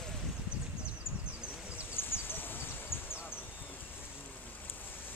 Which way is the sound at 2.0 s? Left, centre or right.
Left.